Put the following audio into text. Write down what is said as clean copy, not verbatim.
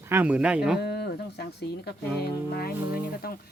50,000ได้อยู่เนาะ เออต้องสั่งสีนี่ก็แพงไม้มือนี่ก็ต้อง